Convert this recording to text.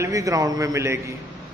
Ground में मिलेगी।